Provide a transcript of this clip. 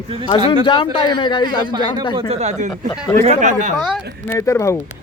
अजून जाम टाइम आहे गाईज, अजून जाम टाइम. अजून. पप्पा नाहीतर भाऊ.